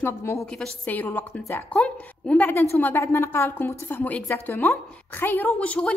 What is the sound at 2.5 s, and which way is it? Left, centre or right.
Speech, left.